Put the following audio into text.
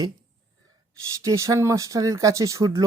Station মাস্টারের কাছে ছুটল।